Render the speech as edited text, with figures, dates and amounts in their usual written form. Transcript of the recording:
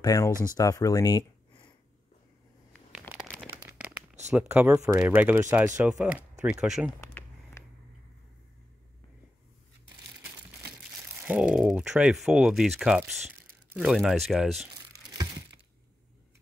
Panels and stuff, really neat. Slip cover for a regular size sofa, 3 cushion. Whole tray full of these cups. Really nice, guys.